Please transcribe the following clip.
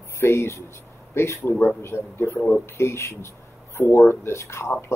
phases, basically representing different locations for this complex.